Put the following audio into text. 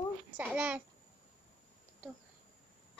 ثلاثة.